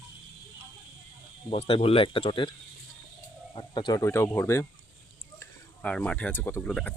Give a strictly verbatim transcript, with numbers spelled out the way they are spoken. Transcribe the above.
বস্তায় ভরলো একটা চটের, আটটা চট ওইটাও ভরবে। আর মাঠে আছে কতগুলো দেখাচ্ছি।